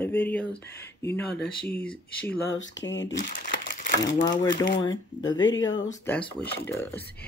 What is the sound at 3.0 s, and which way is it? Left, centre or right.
Crumpling, left.